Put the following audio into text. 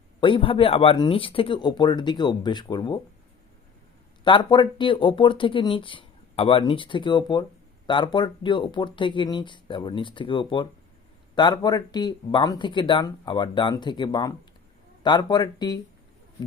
ওইভাবে আবার নিচ থেকে ওপরের দিকে অভ্যেস করব। তারপরেরটি ওপর থেকে নিচ, আবার নিচ থেকে ওপর, তারপরেরটি ওপর থেকে নিচ, তারপর নিচ থেকে ওপর, তারপরেরটি বাম থেকে ডান, আবার ডান থেকে বাম, তারপরেরটি।